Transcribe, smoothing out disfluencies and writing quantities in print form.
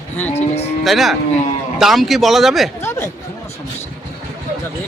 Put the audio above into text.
হ্যাঁ, ঠিক আছে। তাই না? দাম কি বলা যাবে? যাবে, কোনো সমস্যা নেই। যাবে।